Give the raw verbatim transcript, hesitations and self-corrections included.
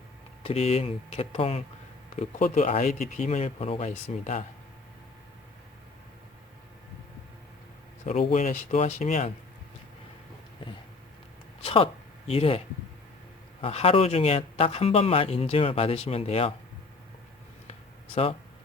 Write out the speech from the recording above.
드린 개통 그 코드 아이디 비밀번호가 있습니다. 그래서 로그인을 시도하시면 첫 일 회 하루 중에 딱 한 번만 인증을 받으시면 돼요. 그래서.